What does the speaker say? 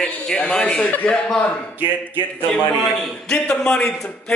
Get money. Say get money. Get the money. Get the money to pay.